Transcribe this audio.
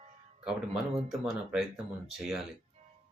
కాబట్టి మన వంతు మన ప్రయత్నం మనం చేయాలి.